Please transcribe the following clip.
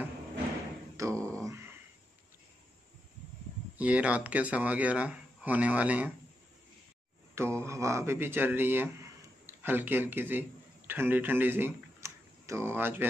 तो ये रात के 11:15 होने वाले हैं। तो हवा अभी भी चल रही है हल्की हल्की सी, ठंडी ठंडी सी। तो आज।